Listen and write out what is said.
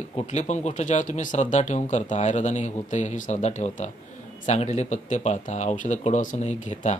कुठली पण गोष्ट ज्यावेळी तुम्ही श्रद्धा ठेवून करता, आयुर्वेदाने होतं अशी श्रद्धा ठेवता, सांगितलेले पथ्य पाळता, औषधं कडू असूनही घेता.